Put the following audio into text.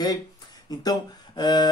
Então,